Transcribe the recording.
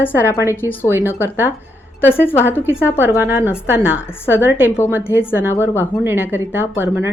चारापाण्याची सोय न करता तसेच वाहतुकीचा परवाना नसताना सदर टेम्पोमध्ये जनावर वाहून नेण्याकरिता परमनंट.